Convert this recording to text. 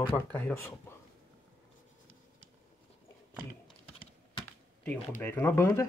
Nova carreira solo. Aqui tem o Robério na banda.